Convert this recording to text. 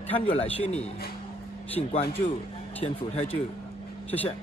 看有来是你，请关注天府泰智，谢谢。